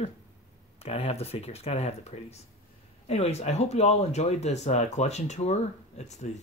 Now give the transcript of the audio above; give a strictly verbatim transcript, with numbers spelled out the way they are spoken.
Gotta have the figures. Gotta have the pretties. Anyways, I hope you all enjoyed this uh, collection tour. It's the